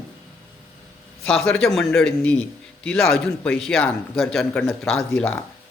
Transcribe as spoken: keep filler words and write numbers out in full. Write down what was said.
सासरच्या मंडळींनी तिला अजून पैसे आण, घरच्यांकडनं त्रास दिला.